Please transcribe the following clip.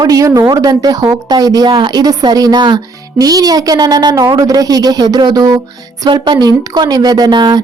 ನೋಡಿಯೂ ನೋಡ್ದಂತೆ ಹೋಗ್ತಾ ಇದೀಯಾ, ಇದು ಸರಿನಾ? ನೀನ್ ಯಾಕೆ ನನ್ನನ್ನ ನೋಡಿದ್ರೆ ಹೀಗೆ ಹೆದ್ರೋದು? ಸ್ವಲ್ಪ ನಿಂತ್ಕೊ ನಿವೇದನ.